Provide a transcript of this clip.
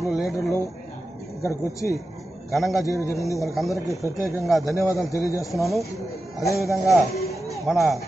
లీడర్లు ఇక్కడికి వచ్చి ఘనంగా చేయడం జరిగింది. వాళ్ళకి అందరికీ ప్రత్యేకంగా ధన్యవాదాలు తెలియజేస్తున్నాను. అదేవిధంగా మన